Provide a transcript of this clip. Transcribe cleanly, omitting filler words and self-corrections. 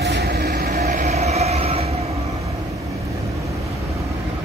(no speech)